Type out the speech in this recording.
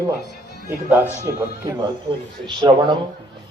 એક દાસ્ય ભક્તિ મહત્વની છે. શ્રવણમ.